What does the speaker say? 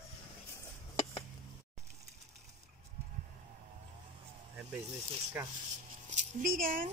Je business dneska. Dobrý den.